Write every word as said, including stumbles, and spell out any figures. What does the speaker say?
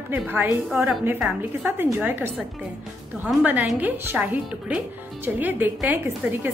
अपने भाई और अपने फैमिली के साथ एंजॉय कर सकते हैं। तो हम बनाएंगे शाही टुकड़े। चलिए देखते हैं किस तरीके।